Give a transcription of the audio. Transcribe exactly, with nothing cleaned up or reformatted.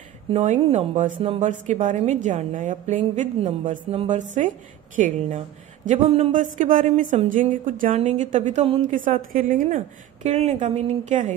Knowing numbers, numbers के बारे में जानना या playing with numbers, numbers से खेलना। जब हम नंबर्स के बारे में समझेंगे, कुछ जानेंगे, तभी तो हम उनके साथ खेलेंगे ना। खेलने का मीनिंग क्या है?